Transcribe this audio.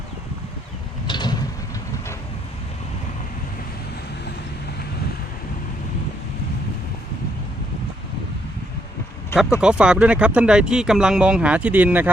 ครับก็ขอฝากด้วยนะครับท่านใดที่กำลังมองหาที่ดินนะครั